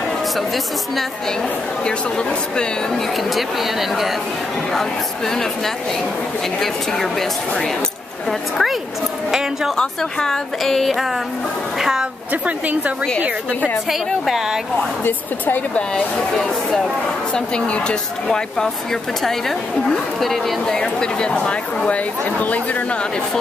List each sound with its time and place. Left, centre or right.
1.9 s speech: centre
3.3 s speech: centre
4.7 s speech: centre
6.6 s speech: centre
9.8 s speech: centre
11.8 s a woman's voice: centre
12.3 s a woman's voice: right
13.8 s speech: centre
15.0 s speech: left
15.9 s speech: centre
17.3 s speech: left
20.2 s speech: centre
20.6 s speech: centre; by 22.9 s left